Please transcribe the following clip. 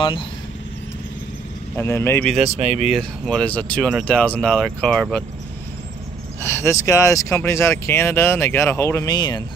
And then maybe this may be what is a $200,000 car, but this company's out of Canada, and they got a hold of me, and